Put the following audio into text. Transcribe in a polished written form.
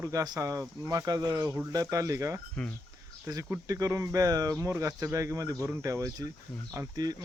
मुरघास मका जर हुरड्यात आली का, त्याची कुट्टी करून मुरघासच्या बॅगेमध्ये भरून ठेवायची आणि ती.